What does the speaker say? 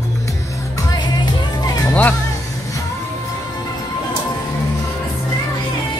Vamos lá?